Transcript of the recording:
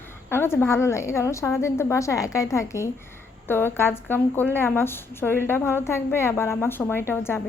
আমার কাছে ভালো লাগে, কারণ সারাদিন তো বাসায় একাই থাকি, তো কাজ কাম করলে আমার শরীরটা ভালো থাকবে, আবার আমার সময়টাও যাবে।